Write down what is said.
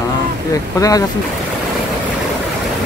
예, 고생하셨습니다.